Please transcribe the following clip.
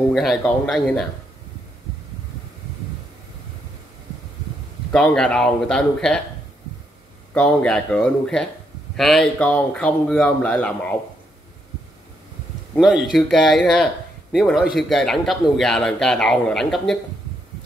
Cái hai con đá như thế nào? Con gà đòn người ta nuôi khác, con gà cựa nuôi khác, hai con không gom lại là một. Nói gì sư kê ha, nếu mà nói sư kê đẳng cấp nuôi gà là gà đòn là đẳng cấp nhất.